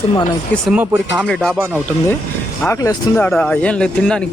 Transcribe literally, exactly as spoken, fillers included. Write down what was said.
మనకి సింహపురి ఫ్యామిలీ డాబా అని ఒకటి ఉంది. ఆకలి వేస్తుంది, ఆడ ఏం లేదు తినడానికి.